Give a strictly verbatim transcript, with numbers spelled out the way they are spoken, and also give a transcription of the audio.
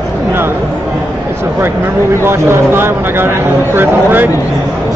No, it's a break. Remember what we watched last night when I got into the prison break?